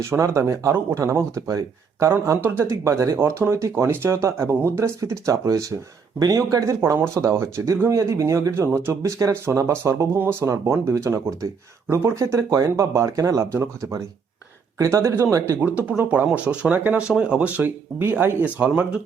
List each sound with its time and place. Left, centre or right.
0.0 s speech: right
15.6 s speech: right